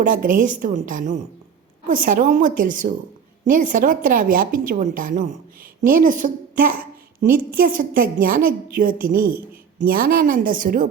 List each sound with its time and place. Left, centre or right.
0.0 s a woman's voice: right